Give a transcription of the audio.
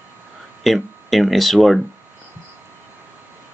MS Word.